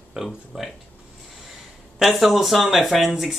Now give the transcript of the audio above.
Both right. That's the whole song, my friends.